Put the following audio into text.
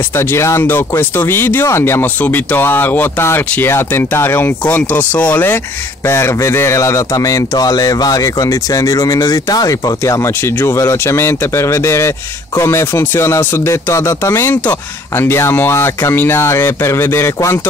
Sta girando questo video, andiamo subito a ruotarci e a tentare un controsole per vedere l'adattamento alle varie condizioni di luminosità. Riportiamoci giù velocemente per vedere come funziona il suddetto adattamento. Andiamo a camminare per vedere quanto